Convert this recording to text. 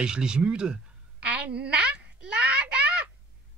Reichlich müde. Ein Nachtlager?